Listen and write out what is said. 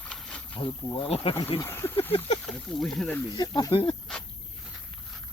അത് പോവാ. അത് പോവുകയല്ലേ.